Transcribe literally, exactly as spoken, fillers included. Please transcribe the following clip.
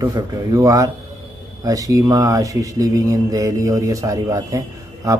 To fifty. You are Ashima Ashish living in Delhi और ये सारी बातें आप।